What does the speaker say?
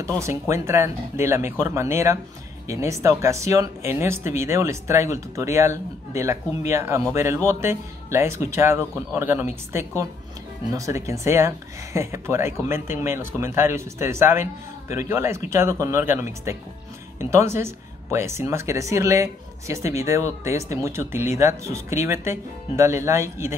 Todos se encuentran de la mejor manera. En esta ocasión, en este video les traigo el tutorial de la cumbia A Mover el Bote. La he escuchado con órgano mixteco, no sé de quién sea, por ahí coméntenme en los comentarios si ustedes saben, pero yo la he escuchado con órgano mixteco. Entonces, pues sin más que decirle, si este video te es de mucha utilidad, suscríbete, dale like y